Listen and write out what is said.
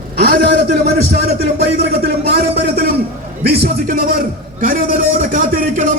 ആചാരത്തിലും അനുഷ്ഠാനത്തിലും പൈതൃകത്തിലും പാരമ്പര്യത്തിലും വിശ്വസിക്കുന്നവർ കരുതലോടെ കാത്തിരിക്കണം.